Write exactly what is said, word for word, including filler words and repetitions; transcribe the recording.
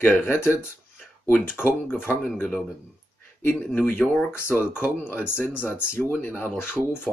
Gerettet und Kong gefangen genommen. In New York soll Kong als Sensation in einer Show.